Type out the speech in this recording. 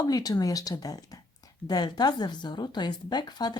Obliczymy jeszcze deltę. Delta ze wzoru to jest b kwadrat.